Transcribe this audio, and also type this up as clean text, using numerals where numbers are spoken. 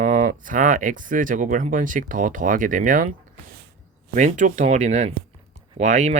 4x 제곱을 한 번씩 더 더하게 되면 왼쪽 덩어리는 y-